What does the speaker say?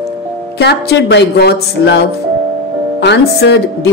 Captured by God's love, answered.